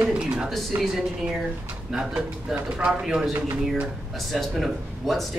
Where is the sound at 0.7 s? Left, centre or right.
Right.